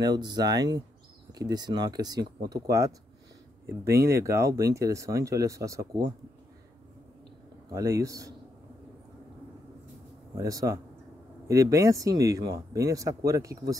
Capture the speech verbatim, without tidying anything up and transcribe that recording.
Né, o design aqui desse Nokia cinco ponto quatro é bem legal, bem interessante. Olha só essa cor. Olha isso. Olha só. Ele é bem assim mesmo, ó. Bem nessa cor aqui que você